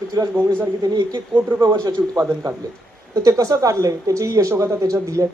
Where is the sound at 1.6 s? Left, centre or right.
Right.